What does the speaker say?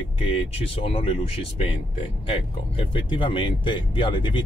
Che ci sono le luci spente. Ecco, effettivamente Viale dei